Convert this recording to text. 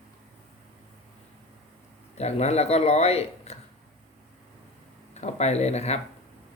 จากนั้นเราก็ร้อย เข้าไปเลยนะครับ